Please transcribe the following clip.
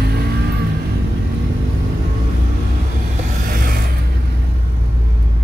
(no speech)